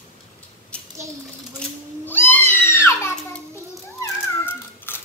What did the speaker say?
Dapat pink.